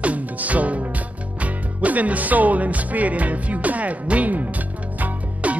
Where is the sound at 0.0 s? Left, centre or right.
Right.